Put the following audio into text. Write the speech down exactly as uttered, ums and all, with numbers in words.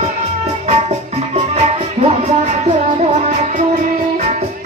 Bapak Donatur.